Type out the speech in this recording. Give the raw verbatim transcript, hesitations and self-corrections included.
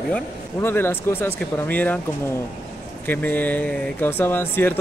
Avión. Una de las cosas que para mí eran como que me causaban cierto